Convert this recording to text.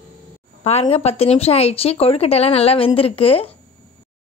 பாருங்கள், 10 நிமிஷம் ஆயிடுச்சு. கொழுக்கட்டையெல்லாம் நல்லா வெந்திருக்கு.